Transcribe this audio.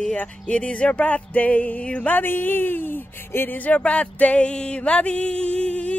It is your birthday, mommy. It is your birthday, mommy.